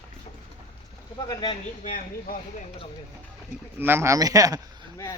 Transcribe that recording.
ก็พากันแม่นี้แม่นี้พอทุกแม่ก็ต้องเรียน นำหาแม่ แม่